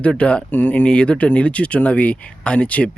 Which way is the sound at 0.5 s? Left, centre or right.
Left.